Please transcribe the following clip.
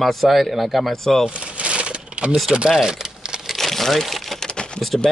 Outside and I got myself a Mr. Bag. All right, Mr.